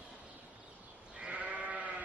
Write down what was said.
(no speech)